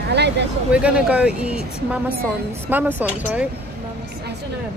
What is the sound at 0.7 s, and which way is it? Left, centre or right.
Speech, centre.